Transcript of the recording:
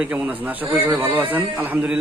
কেমন আছেন? আশা করি সবাই ভালো আছেন। আলহামদুলিল্লাহ।